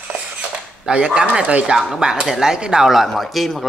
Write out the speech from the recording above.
Đầu dây cắm này tùy chọn, các bạn có thể lấy cái đầu loại mỏ chim hoặc.